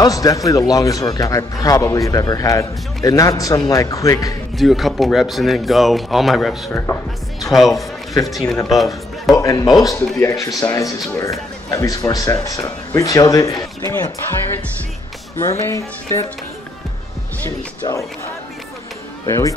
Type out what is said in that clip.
That was definitely the longest workout I probably have ever had. And not some like quick, do a couple reps and then go. All my reps were 12, 15 and above. Oh, and most of the exercises were at least 4 sets, so we killed it. They got pirates, mermaids, stepped. Shit is dope. Yeah, we